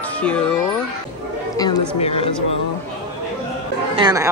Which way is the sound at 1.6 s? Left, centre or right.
Centre.